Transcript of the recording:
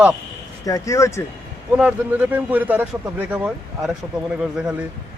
কি হয়েছে? ওনার জন্য প্রেম করে তার এক সপ্তাহ ব্রেকআপ হয়, আর এক সপ্তাহ মনে করে যে খালি।